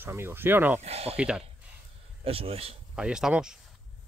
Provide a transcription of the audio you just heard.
Amigos, ¿sí o no, Osquitar? Eso es. Ahí estamos.